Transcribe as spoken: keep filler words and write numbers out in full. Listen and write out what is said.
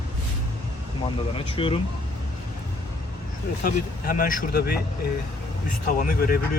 Kumandadan açıyorum. Şöyle tabii hemen şurada bir e, üst tavanı görebiliyoruz.